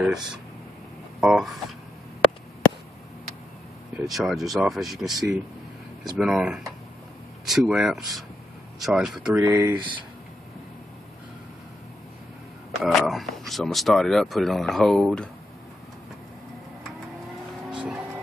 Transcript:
Is off. The charger's off, as you can see. It's been on 2 amps, charged for 3 days. So I'm gonna start it up, put it on hold.